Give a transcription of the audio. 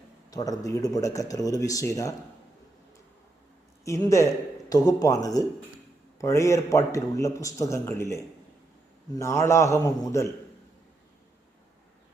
தொடர்ந்து ஈடுபட கர்த்தர் உதவி செய்தார். இந்த தொகுப்பானது பழைய ஏற்பாட்டில் உள்ள புஸ்தகங்களிலே நாளாகமம் முதல்.